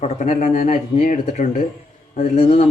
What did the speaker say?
കൊടപ്പനെല്ലാം ഞാൻ അരിഞ്ഞ് എടുത്തിട്ടുണ്ട്. അതിൽ നിന്ന്.